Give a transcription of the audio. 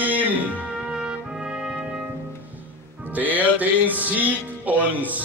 Ihm, der den Sieg uns.